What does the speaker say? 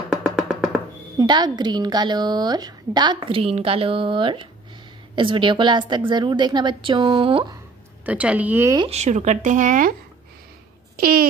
Dark green colour, dark green colour. इस video को last तक ज़रूर देखना बच्चों। तो चलिए शुरू करते हैं। A.